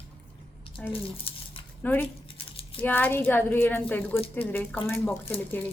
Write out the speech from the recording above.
I don't know. ನೋಡಿ, ಯಾರಿಗಾದರೂ ಏನಂತ ಇದು ಗೊತ್ತಿದ್ರೆ ಕಮೆಂಟ್ ಬಾಕ್ಸಲ್ಲಿ ತಿಳಿಸಿ.